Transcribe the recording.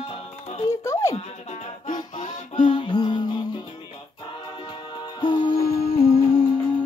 Where you going?